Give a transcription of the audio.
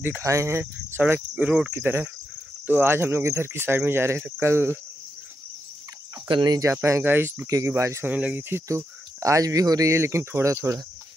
दिखाए हैं सड़क रोड की तरफ। तो आज हम लोग इधर की साइड में जा रहे थे, कल नहीं जा पाए गाइस क्योंकि बारिश होने लगी थी। तो आज भी हो रही है लेकिन थोड़ा थोड़ा।